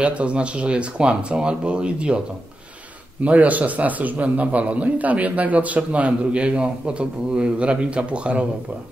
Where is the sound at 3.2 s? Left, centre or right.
Right.